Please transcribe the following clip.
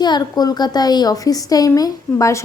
আর কলকাতায় এই অফিস টাইমে বা।